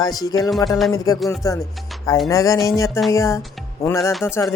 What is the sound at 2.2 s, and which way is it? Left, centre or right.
Music, centre.